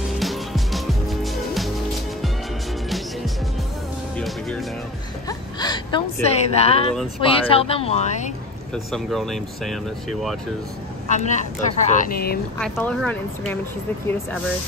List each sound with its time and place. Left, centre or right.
0.2 s music: centre
4.2 s music: centre
5.6 s a woman's voice: centre
8.7 s speech: centre
11.1 s speech: left
12.5 s speech: centre